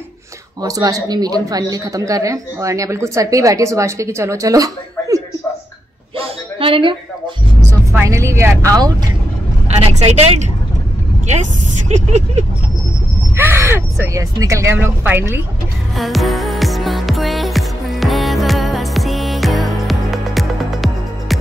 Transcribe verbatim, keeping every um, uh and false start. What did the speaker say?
और सुभाष अपनी meeting finally ख़त्म कर रहे हैं और अनन्या बिल्कुल सर पे ही बैठी है सुभाष के कि चलो चलो। Ananya, so finally we are out and excited, yes. So yes, निकल गए हम लोग finally. I lose my breath whenever I see you.